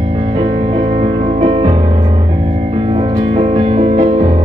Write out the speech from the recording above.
(no speech)